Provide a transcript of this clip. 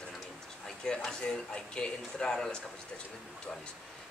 Entrenamientos, hay que entrar a las capacitaciones virtuales.